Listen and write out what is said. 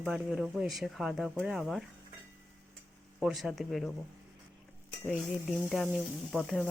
আবার বেরোবো, এসে খাওয়া দাওয়া করে আবার ওর সাথে বেরোবো। তো এই যে ডিমটা আমি প্রথমে।